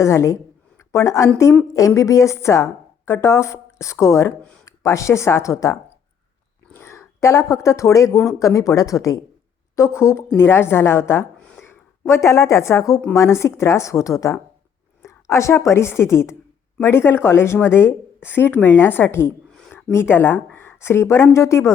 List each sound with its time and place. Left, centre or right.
0.0 s a woman's voice: left
6.7 s a woman's voice: left
9.7 s a woman's voice: left
11.3 s a sound: centre
11.6 s a woman's voice: left